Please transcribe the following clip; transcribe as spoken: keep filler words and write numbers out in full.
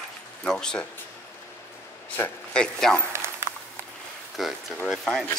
No, sit. Sit. Hey, down. Good, because what I find is